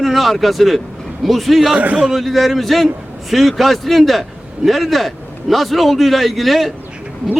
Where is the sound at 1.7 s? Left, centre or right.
Right.